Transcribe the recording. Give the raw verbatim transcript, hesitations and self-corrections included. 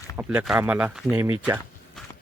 आपल्या कामाला नेहमीच्या.